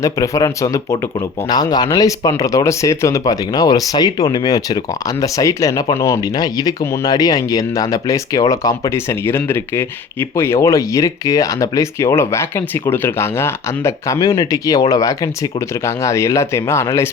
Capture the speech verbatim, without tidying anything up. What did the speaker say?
வந்து ப்ரிஃபரன்ஸ் வந்து போட்டு கொடுப்போம். நாங்கள் அனலைஸ் பண்ணுறதோட சேர்த்து வந்து பார்த்திங்கன்னா ஒரு சைட் ஒன்றுமே வச்சுருக்கோம். அந்த சைட்டில் என்ன பண்ணுவோம் அப்படின்னா, இதுக்கு முன்னாடி அங்கே எந்த அந்த பிளேஸ்க்கு எவ்வளோ காம்படிஷன் இருந்திருக்கு, இப்போ எவ்வளோ இருக்குது, அந்த பிளேஸ்க்கு எவ்வளோ வேக்கன்சி கொடுத்துருக்காங்க, அந்த கம்யூனிட்டிக்கு எவ்வளோ வேக்கன்சி கொடுத்துருக்காங்க, அது எல்லாத்தையுமே அனலைஸ்.